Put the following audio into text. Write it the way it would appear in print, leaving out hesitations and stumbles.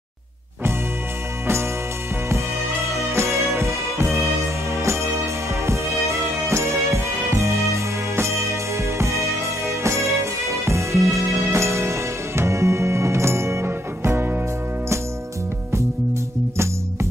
(no speech)